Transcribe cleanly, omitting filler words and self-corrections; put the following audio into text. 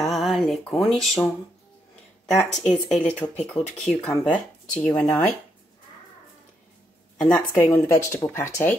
Les cornichons. That is a little pickled cucumber to you and I. And that's going on the vegetable pate.